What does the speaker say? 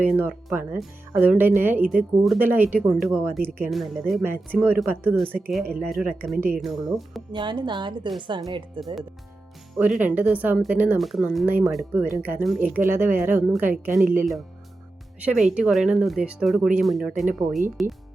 എന്ന് ഉറപ്പാണ്. അതുകൊണ്ട് തന്നെ ഇത് കൂടുതലായിട്ട് കൊണ്ടുപോകാതിരിക്കുകയാണ് നല്ലത്. മാക്സിമം ഒരു 10 ദിവസമൊക്കെ എല്ലാവരും റെക്കമെൻഡ് ചെയ്യണുള്ളൂ. ഞാൻ 4 ദിവസമാണ് എടുത്തത്. ഒരു 2 ദിവസമാകുമ്പോൾ തന്നെ നമുക്ക് നന്നായി മടുപ്പ് വരും. കാരണം എഗ്ഗല്ലാതെ വേറെ ഒന്നും കഴിക്കാനില്ലല്ലോ. പക്ഷേ വെയിറ്റ് കുറയണമെന്ന ഉദ്ദേശത്തോടു കൂടി ഞാൻ മുന്നോട്ട് തന്നെ പോയി.